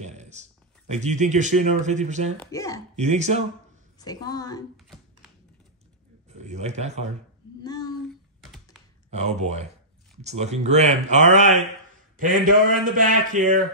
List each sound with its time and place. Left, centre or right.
0.0 s a man's voice: right
2.5 s a woman's voice: centre
3.0 s speech: right
4.0 s a woman's voice: centre
4.8 s a sound: centre
6.3 s speech: right
7.6 s child singing: centre
9.1 s speech: right